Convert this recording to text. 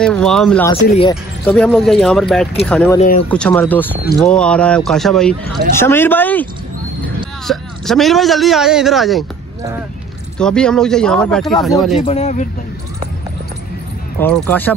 वहाँ मिला से लिए। तो अभी हम लोग जो यहाँ पर बैठ के खाने वाले हैं। कुछ हमारे दोस्त वो आ रहा है, उकाशा भाई, शमीर भाई, शमीर भाई जल्दी आ जाए, इधर आ जाए। तो अभी हम लोग जो यहाँ पर बैठ के खाने वाले हैं और उकाशा।